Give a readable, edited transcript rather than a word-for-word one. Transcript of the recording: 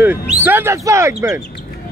Stand aside, man.